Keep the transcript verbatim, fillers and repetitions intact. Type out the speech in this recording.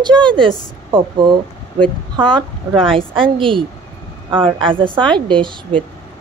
Enjoy this pappu with hot rice and ghee or as a side dish with.